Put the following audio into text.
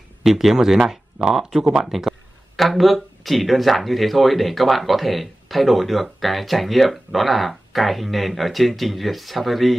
Tìm kiếm ở dưới này. Đó, chúc các bạn thành công. Các bước chỉ đơn giản như thế thôi để các bạn có thể thay đổi được cái trải nghiệm, đó là cài hình nền ở trên trình duyệt Safari.